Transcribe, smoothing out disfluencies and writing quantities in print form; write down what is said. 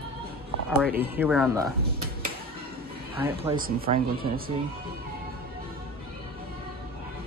Alrighty, here we're on the Hyatt Place in Franklin, Tennessee.